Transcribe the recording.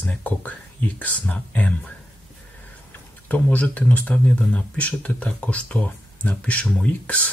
Nekog x na m. To možete jednostavnije da napišete tako što napišemo x.